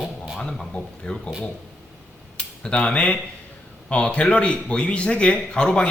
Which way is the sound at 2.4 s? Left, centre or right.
Left.